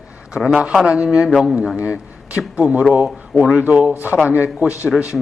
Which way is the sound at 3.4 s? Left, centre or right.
Right.